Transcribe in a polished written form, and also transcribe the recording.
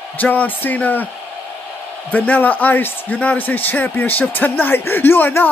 John Cena, Vanilla Ice, United States Championship tonight. You are not.